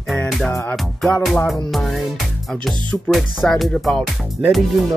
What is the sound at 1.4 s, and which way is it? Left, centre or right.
Speech, centre.